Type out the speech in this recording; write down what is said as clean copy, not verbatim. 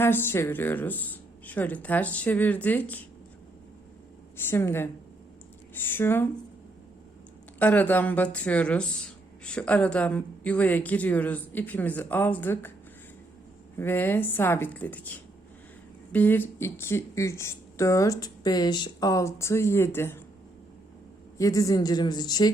Ters çeviriyoruz. Şöyle ters çevirdik. Şimdi şu aradan batıyoruz. Şu aradan yuvaya giriyoruz. İpimizi aldık ve sabitledik. 1 2 3 4 5 6 7. 7 zincirimizi çek.